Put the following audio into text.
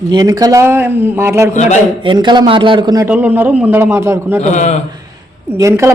వెనకాల మాట్లాడుకునేటోళ్ళు ఉన్నారు, ముందర మాట్లాడుకునేటోళ్ళు. వెనకాల.